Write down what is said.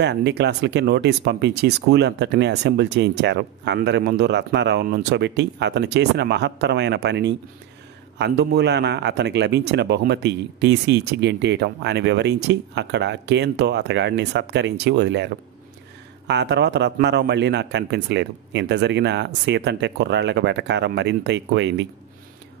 అన్ని క్లాసులకి నోటీస్ పంపించి స్కూల్ అంతటినీ అసెంబుల్ చేయించారు. అందరి ముందు రత్నారావును నుంచోబెట్టి అతను చేసిన మహత్తరమైన పనిని, అందుమూలాన అతనికి లభించిన బహుమతి టీసీ ఇచ్చి గెంటేయటం అని వివరించి అక్కడ కేన్తో అతగాడిని సత్కరించి వదిలారు. ఆ తర్వాత రత్నారావు మళ్ళీ నాకు కనిపించలేదు. ఇంత జరిగిన సీతంటే కుర్రాళ్లకు వెటకారం మరింత ఎక్కువైంది.